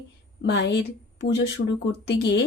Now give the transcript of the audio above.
মায়ের পুজো শুরু করতে গিয়ে।